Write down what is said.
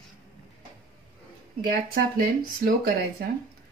गॅसचा flame slow करायचा.